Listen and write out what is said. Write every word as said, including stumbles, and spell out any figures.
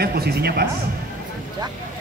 Posisinya pas.